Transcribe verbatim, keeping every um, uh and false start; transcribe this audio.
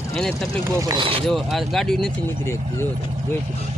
એને તકલીફ બહુ પડે છે. જો આ ગાડી નથી નીકળી શકતી, જો તમે જોઈ શકો.